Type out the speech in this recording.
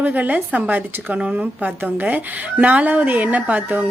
உறவுகளை சம்பாதிச்சுக்கணும்னு பார்த்தோங்க. நாலாவது என்ன பார்த்தோங்க?